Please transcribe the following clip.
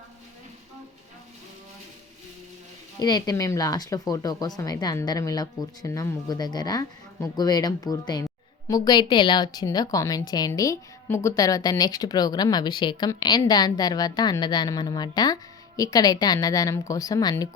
ఇదైతే మేము లాస్ట్లో ఫోటో కోసం అయితే అందరం ఇలా కూర్చున్నాం ముగ్గు దగ్గర. ముగ్గు వేయడం పూర్తయింది. ముగ్గు అయితే ఎలా వచ్చిందో కామెంట్ చేయండి. ముగ్గు తర్వాత నెక్స్ట్ ప్రోగ్రామ్ అభిషేకం అండ్ దాని తర్వాత అన్నదానం అనమాట. ఇక్కడైతే అన్నదానం కోసం అన్ని.